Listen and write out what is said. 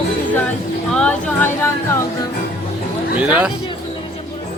Güzel. Ağaca hayran kaldım. Mira. Sen ne diyorsun Miracığım, burası?